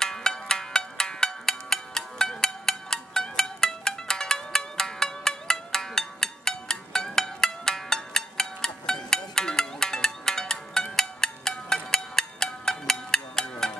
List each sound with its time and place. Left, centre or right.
0.0 s music: centre